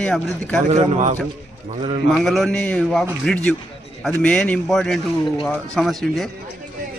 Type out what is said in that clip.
అభివృద్ధి కార్యక్రమం మంగళోని వాగు బ్రిడ్జ్, అది మెయిన్ ఇంపార్టెంట్ సమస్య ఉండే.